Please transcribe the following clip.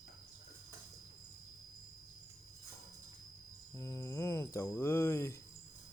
เจ้าเอ้ย